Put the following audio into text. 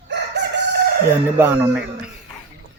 ఇవన్నీ బాగానే ఉన్నాయండి.